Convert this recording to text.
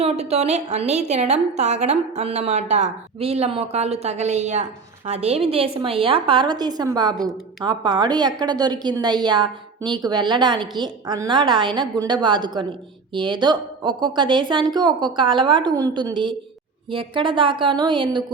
నోటితోనే అన్నీ తినడం తాగడం అన్నమాట. వీళ్ళ మొఖాలు తగలెయ్యా. అదేమి దేశమయ్యా పార్వతీశంబాబూ! ఆ పాడు ఎక్కడ దొరికిందయ్యా నీకు వెళ్ళడానికి అన్నాడాయన గుండె బాదుకుని. ఏదో ఒక్కొక్క దేశానికి ఒక్కొక్క అలవాటు వుంటుంది. ఎక్కడ దాకానో ఎందుకు?